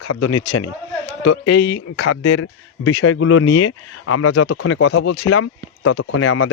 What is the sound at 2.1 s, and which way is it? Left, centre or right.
Speech, left.